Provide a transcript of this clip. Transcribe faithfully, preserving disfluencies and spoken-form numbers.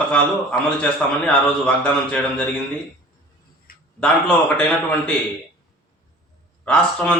పథకాలు అమలు చేస్తామని ఆ రోజు వాగ్దానం చేయడం జరిగింది. దాంట్లో ఒకటైనటువంటి రాష్ట్రం.